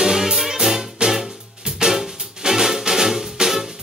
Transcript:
(no speech)